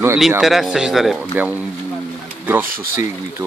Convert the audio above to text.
L'interesse ci sarebbe. Abbiamo un grosso seguito.